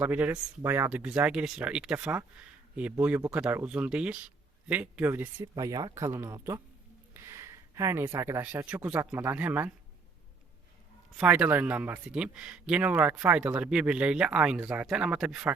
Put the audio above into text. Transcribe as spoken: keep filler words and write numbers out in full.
Alabiliriz. Bayağı da güzel geliştiler. İlk defa boyu bu kadar uzun değil ve gövdesi bayağı kalın oldu. Her neyse arkadaşlar, çok uzatmadan hemen faydalarından bahsedeyim. Genel olarak faydaları birbirleriyle aynı zaten ama tabii farklı.